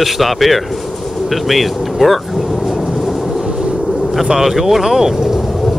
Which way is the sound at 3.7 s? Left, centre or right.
Centre.